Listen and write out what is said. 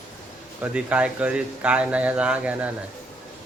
कधी काय करीत काय नाही ह्याचा घेणार नाही.